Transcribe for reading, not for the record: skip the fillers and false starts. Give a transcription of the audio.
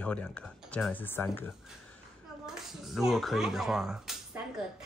以后两个，将来是三个。如果可以的话，三个。